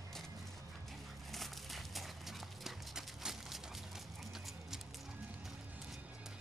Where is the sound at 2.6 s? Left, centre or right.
Centre.